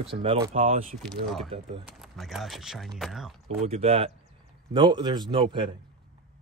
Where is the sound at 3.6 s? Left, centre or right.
Right.